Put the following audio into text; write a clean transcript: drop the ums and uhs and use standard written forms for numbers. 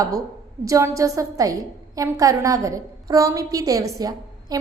Babu, John Joseph Thayyil, M Karunakaran, Romy P Devasya, M.